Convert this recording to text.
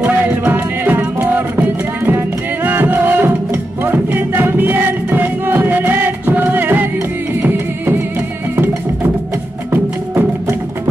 Devuelvan el amor que me han negado, porque también tengo derecho de vivir.